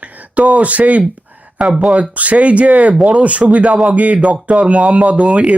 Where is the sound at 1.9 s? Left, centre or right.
Right.